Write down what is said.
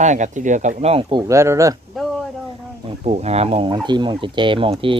กับที่เดือกับน้องปลูกเด้อเด้อ โดยโดยโดย ปลูกหาหมองอันที่หมองเจเจหมองที่